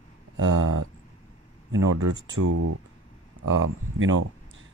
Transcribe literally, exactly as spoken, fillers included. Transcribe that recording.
uh, in order to, um, you know.